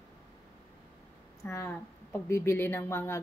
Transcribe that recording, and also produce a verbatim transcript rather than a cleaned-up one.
Ah, pagbibili ng mga.